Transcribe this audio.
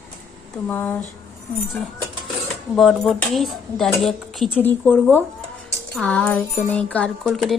তোমার যে বরবটি ডালিয়া খিচুড়ি করব, আর এখানে কারকল কেটে।